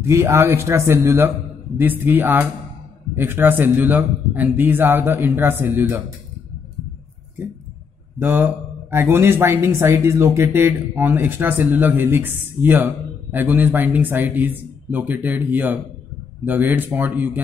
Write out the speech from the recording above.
Three are extracellular, these three are extracellular, and these are the intracellular. Okay. The agonist binding site is located on extracellular helix here. Agonist binding site is located here. The red spot you can